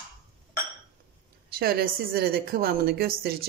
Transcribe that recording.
Şöyle sizlere de kıvamını göstereceğim.